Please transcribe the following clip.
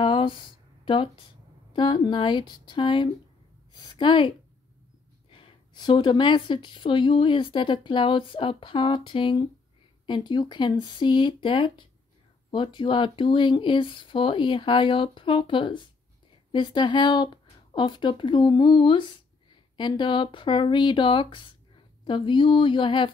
Stars dot the nighttime sky. So the message for you is that the clouds are parting and you can see that what you are doing is for a higher purpose. With the help of the blue moose and the prairie dogs, the view you have